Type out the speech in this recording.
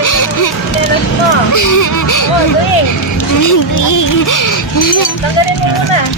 Tsinelas mo. Oh, doing. Tanggalin mo muna.